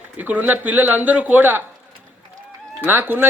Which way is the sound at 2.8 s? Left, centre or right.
Right.